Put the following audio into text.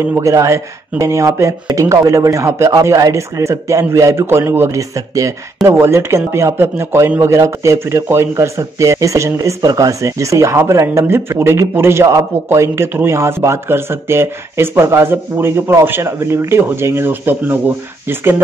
वगैरह है, यहाँ पे सेटिंग का अवेलेबल, यहाँ पे आप आईडी क्रिएट सकते हैं and VIP coin वगैरह खरीद सकते हैं। वॉलेट के अंदर यहाँ पे अपने कॉइन वगैरह करते हैं, फिर कॉइन कर सकते हैं इस प्रकार से, जिसे यहाँ पे रैंडमली पूरे की पूरे जो आप वो कॉइन के थ्रू यहाँ से बात कर सकते हैं। इस प्रकार से पूरे के पूरे ऑप्शन अवेलेबिलिटी हो जाएंगे दोस्तों अपनों को, जिसके अंदर।